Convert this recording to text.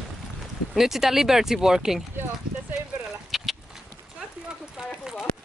Nyt sitä Liberty Walking. Joo, tässä ympyrällä. Kaksi juoksuttaa ja kuvaa.